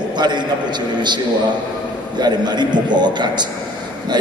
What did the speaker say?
Pale inapocheleweshewa yale malipo kwa wakati. Na